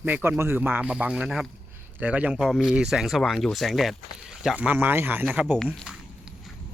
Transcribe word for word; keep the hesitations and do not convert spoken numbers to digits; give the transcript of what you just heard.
เมฆก้อนมหึมามาบังแล้วนะครับ แต่ก็ยังพอมีแสงสว่างอยู่แสงแดดจะมาไม้หายนะครับผม